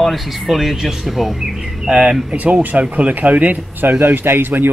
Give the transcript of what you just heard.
Harness is fully adjustable. It's also colour coded, so those days when you're